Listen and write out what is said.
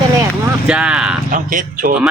แต่แรกเนาะ จ้า เอาเจ๊โชว์